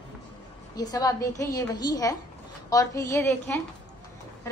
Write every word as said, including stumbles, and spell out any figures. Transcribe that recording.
ये सब आप देखें, ये वही है। और फिर ये देखें।